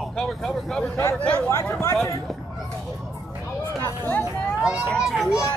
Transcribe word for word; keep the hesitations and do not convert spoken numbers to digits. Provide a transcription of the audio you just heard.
Cover, cover, cover, cover, cover. Watch it, watch it.